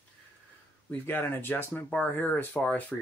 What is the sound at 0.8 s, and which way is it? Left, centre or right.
Speech, left.